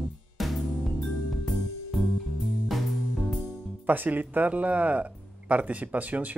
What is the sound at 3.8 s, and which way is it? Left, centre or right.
Speech, right.